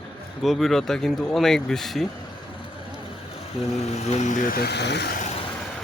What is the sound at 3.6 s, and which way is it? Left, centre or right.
Speech, centre.